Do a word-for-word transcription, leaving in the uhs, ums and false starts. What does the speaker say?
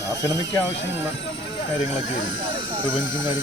ആ സിനിമയ്ക്ക് ആവശ്യമുള്ള കാര്യങ്ങളൊക്കെ ആയിരിക്കും, റിവഞ്ചും കാര്യങ്ങളും.